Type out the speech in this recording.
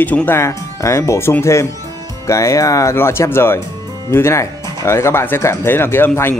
Chúng ta bổ sung thêm cái loa chép rời như thế này. Đấy, các bạn sẽ cảm thấy là cái âm thanh.